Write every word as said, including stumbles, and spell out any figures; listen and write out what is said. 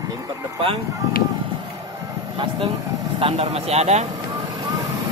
Bumper depan custom standar masih ada.